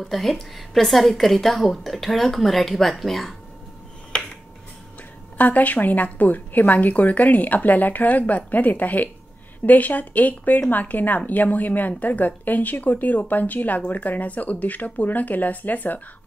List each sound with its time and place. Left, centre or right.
0.0 s a woman's voice: centre
5.4 s speech: left